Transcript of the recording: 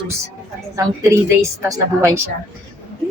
Ng 3 days, tapos nabuhay siya.